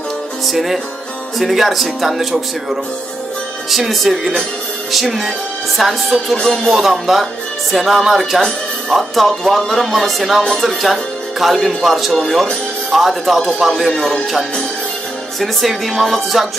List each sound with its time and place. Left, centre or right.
0.5 s speech: centre
8.4 s music: centre
8.9 s speech: centre
15.4 s speech: centre